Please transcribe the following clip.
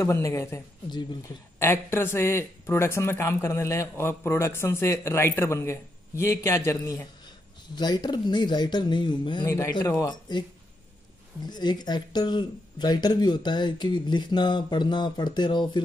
बनने गए थे। जी बिल्कुल। एक्टर से प्रोडक्शन में काम करने लगे और प्रोडक्शन से राइटर बन गए, ये क्या जर्नी है? राइटर नहीं हूँ मैं। नहीं, राइटर हो आप। एक एक्टर राइटर भी होता है कि लिखना पढ़ना, पढ़ते रहो फिर।